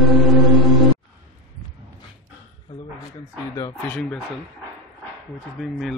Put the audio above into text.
Hello, as you can see the fishing vessel which is being made.